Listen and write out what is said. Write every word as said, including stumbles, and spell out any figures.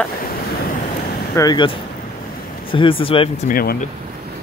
Very good. So who's this waving to me, I wonder?